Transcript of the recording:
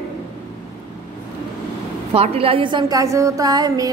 Fertilisation कैसे होता है? मेल।